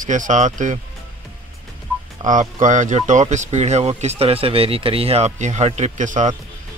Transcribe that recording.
के साथ आपका जो टॉप स्पीड है वो किस तरह से वेरी करी है आपकी हर ट्रिप के साथ।